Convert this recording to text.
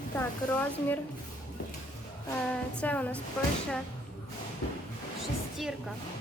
Так, розмір. Це у нас пише шестірка.